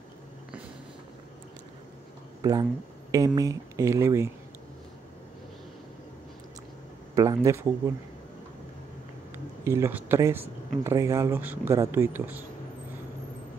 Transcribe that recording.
Plan MLB, plan de fútbol y los tres regalos gratuitos.